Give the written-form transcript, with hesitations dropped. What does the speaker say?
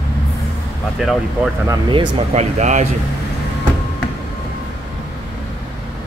Lateral de porta na mesma qualidade.